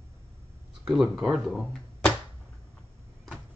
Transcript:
It's a good looking card, though.